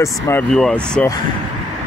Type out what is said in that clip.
Yes, my viewers, so.